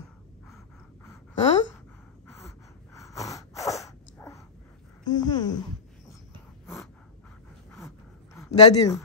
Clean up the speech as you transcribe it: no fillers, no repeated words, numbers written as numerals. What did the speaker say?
Huh? Daddy.